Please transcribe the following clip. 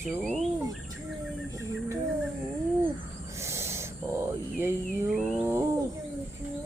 അയ്യോ.